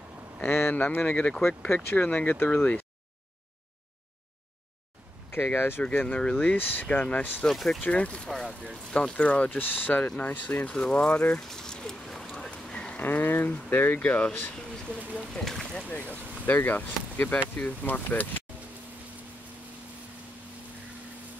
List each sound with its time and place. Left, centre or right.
0.5 s a sound: left
0.7 s speech: left
1.7 s speech: left
5.3 s speech: left
5.8 s speech: left
6.5 s speech: left
7.4 s speech: centre
7.8 s speech: left
10.0 s speech: left
10.7 s speech: centre
11.4 s a sound: centre
13.0 s speech: left
15.3 s speech: centre
15.9 s speech: left